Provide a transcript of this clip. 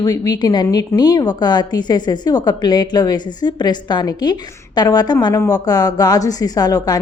వీటిని అన్నిటినీ ఒక తీసేసేసి ఒక ప్లేట్లో వేసేసి ప్రస్తుతానికి తర్వాత మనం ఒక గాజు సీసాలో కానీ.